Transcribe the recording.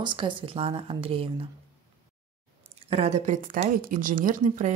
Светлана Андреевна. Рада представить инженерный проект.